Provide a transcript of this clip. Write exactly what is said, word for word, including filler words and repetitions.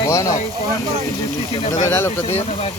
ভয়ানক। এটা ডায়লগটা দিয়ে।